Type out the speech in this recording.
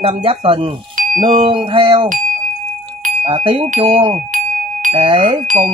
Năm Giáp Thìn nương theo tiếng chuông để cùng.